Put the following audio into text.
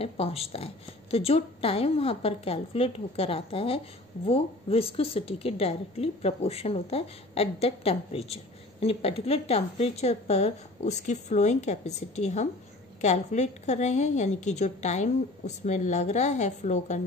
पहुंचता है। तो जो टाइम वहाँ पर कैलकुलेट होकर आता है वो विस्कोसिटी के डायरेक्टली प्रपोर्शन होता है at that temperature, यानी पर्टिकुलर टेम्परेचर पर उसकी फ्लोइंग कैपेसिटी हम कैलकुलेट कर रहे हैं, यानी कि जो टाइम उसमें लग रहा है फ्लो करने।